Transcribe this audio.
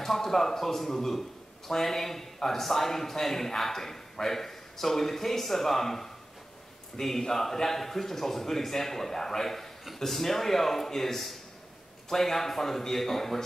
I talked about closing the loop, planning, deciding, planning, and acting, right? So in the case of the adaptive cruise control is a good example of that, right? The scenario is playing out in front of the vehicle, and we're